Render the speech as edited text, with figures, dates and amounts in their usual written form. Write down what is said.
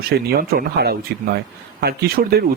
সে নিয়ন্ত্রণ হারা উচিত নয়। আর কিশোরদের।